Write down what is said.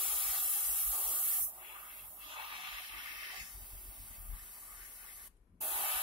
(no speech)